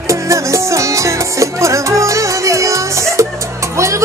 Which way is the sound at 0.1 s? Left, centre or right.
Right.